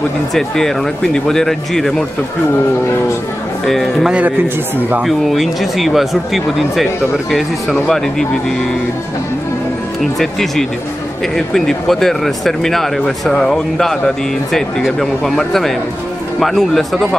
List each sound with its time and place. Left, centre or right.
0.3 s speech: centre
3.6 s speech: centre
4.7 s speech: right
5.0 s speech: centre
10.1 s speech: centre